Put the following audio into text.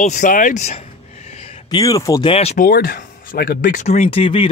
Both sides. Beautiful dashboard. It's like a big screen TV.